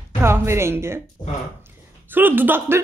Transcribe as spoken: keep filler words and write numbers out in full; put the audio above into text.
Kahverengi. Ha. Sonra dudakları.